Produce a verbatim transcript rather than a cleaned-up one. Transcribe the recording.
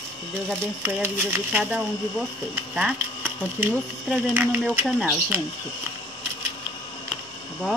Que Deus abençoe a vida de cada um de vocês, tá? Continue se inscrevendo no meu canal, gente. Tá bom?